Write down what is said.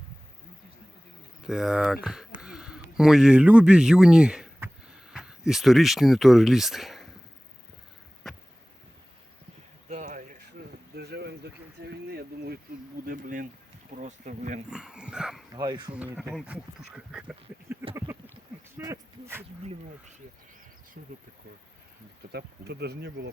Так. Мої любі юні історичні натуралісти. Да, якщо доживемо до кінця війни, я думаю, тут буде, блін, просто, блін, гай шуміти. Вон пушка какая. Жесть, это ж, блин, вообще. Что это такое? То Это даже не было.